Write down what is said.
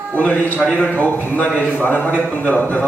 오늘 이 자리를 더욱 빛나게 해준 많은 하객분들 앞에서.